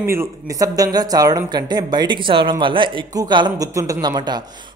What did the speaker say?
మీరు నిశ్శబ్దంగా చదవడం కంటే బయటికి చదవడం వల్ల ఎక్కువ కాలం గుర్తుంటుందన్నమాట.